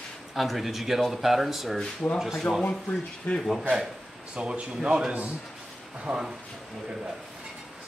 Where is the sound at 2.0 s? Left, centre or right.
Left.